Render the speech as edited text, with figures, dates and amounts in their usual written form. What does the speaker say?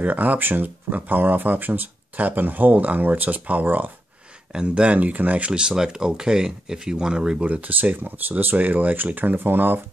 Your options, power off options, tap and hold on where it says power off. And then you can actually select OK if you want to reboot it to safe mode. So this way it'll actually turn the phone off.